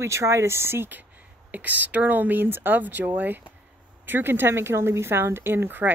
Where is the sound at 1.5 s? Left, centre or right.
Right.